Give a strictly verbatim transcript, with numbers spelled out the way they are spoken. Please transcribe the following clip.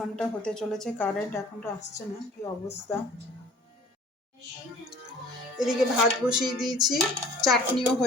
ঘন্টা হতে চলেছে, কারেন্ট এখনও আসছে না, কি অবস্থা। এদিকে ভাত বসিয়ে দিয়েছি, চাটনিও।